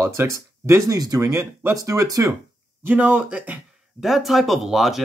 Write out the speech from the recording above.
Politics. Disney's doing it, let's do it too. You know, that type of logic.